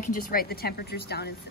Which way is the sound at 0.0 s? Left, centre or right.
Left.